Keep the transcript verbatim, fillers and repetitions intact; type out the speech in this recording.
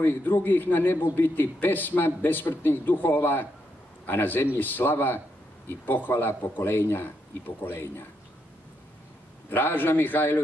Ovih drugih na nebu biti pesma besmrtnih duhova, a na zemlji slava i pohvala pokolenja i pokolenja. Draža Mihajlović.